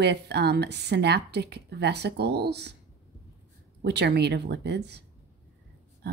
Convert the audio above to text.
With synaptic vesicles, which are made of lipids.